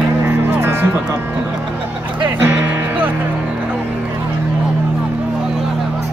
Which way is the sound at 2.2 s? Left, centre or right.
Right.